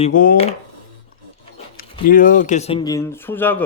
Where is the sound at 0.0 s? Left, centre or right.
Left.